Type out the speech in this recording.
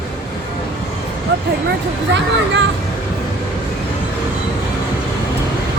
O Pac-Man çok güzel bir oyun ha.